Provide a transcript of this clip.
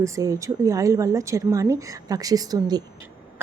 Use చేయొచ్చు. ఈ oil వల్ల చర్మాన్ని రక్షిస్తుంది.